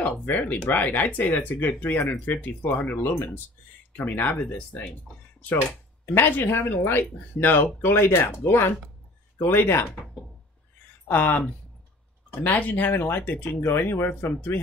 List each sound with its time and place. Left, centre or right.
0.0 s speech: left
6.1 s speech: left
11.1 s speech: left